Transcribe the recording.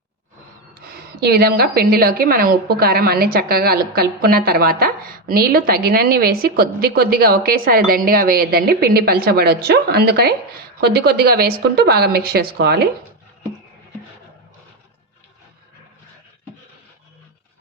ఈ విధంగా పిండిలోకి మనం ఉప్పు కారం అన్నీ చక్కగా కలుపుకున్న తర్వాత నీళ్లు తగినన్ని వేసి కొద్ది కొద్దిగా, ఒకేసారి దండిగా వేయద్దండి, పిండి పలచబడవచ్చు. అందుకని కొద్ది కొద్దిగా వేసుకుంటూ బాగా మిక్స్ చేసుకోవాలి.